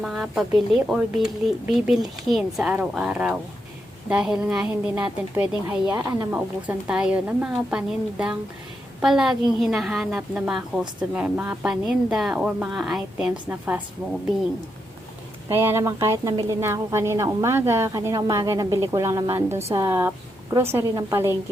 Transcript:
Mga pabili or bibilhin sa araw-araw. Dahil nga hindi natin pwedeng hayaan na maubusan tayo ng mga panindang palaging hinahanap ng mga customer, mga paninda or mga items na fast moving. Kaya naman kahit namili na ako kanina umaga nabili ko lang naman dun sa grocery ng palengke.